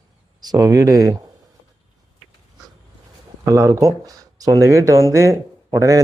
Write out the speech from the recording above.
So வீடு நல்லாயிருக்கும். So அந்த வீட்டை வந்து உடனே.